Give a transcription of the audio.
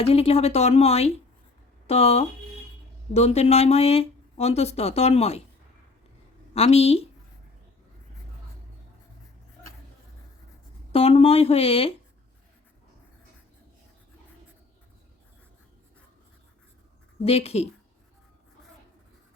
সাজিয়ে লিখলে হবে তন্ময়, ত দন্তের নয়ময়ে অন্তস্থ, তন্ময়। আমি তন্ময় হয়ে দেখি।